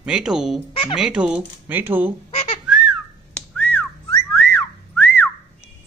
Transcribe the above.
Mithu, Mithu, Mithu.